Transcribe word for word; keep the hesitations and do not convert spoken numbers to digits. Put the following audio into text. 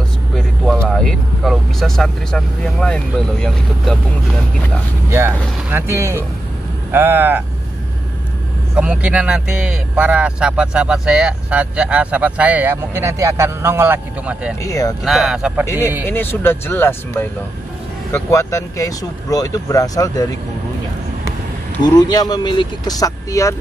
Spiritual lain, kalau bisa santri-santri yang lain, Mbak Lo, yang ikut gabung dengan kita. Ya, nanti Gitu. uh, kemungkinan nanti para sahabat-sahabat saya, saja, uh, sahabat saya ya, mungkin nanti akan nongol lagi tuh, Mas Den. Iya, kita, nah, seperti ini ini sudah jelas, Mbak Ilo. Kekuatan Kiai Subro itu berasal dari gurunya. Gurunya memiliki kesaktian.